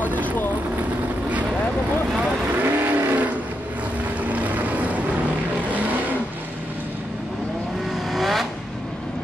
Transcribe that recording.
Pas des choix, hein.